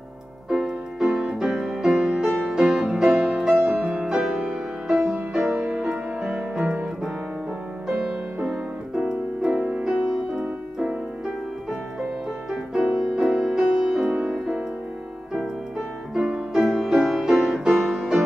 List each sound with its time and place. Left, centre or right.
0.5 s music: centre
7.9 s music: centre
10.1 s piano: centre
12.8 s music: centre
16.2 s music: centre
16.5 s music: centre